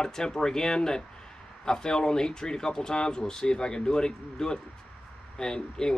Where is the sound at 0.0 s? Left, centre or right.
Centre.